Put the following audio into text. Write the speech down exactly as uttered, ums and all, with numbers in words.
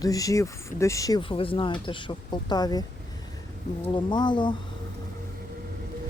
Дощів, дощів, ви знаєте, що в Полтаві було мало.